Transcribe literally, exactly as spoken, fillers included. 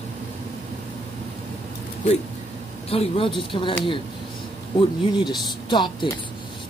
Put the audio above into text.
Wait, Cody Rhodes is coming out here. Orton, you need to stop this.